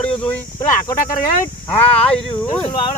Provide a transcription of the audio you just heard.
જોઈ. પેલા આકોટા કરે હેડ. હા, આ રહ્યું. પેલું આવડે.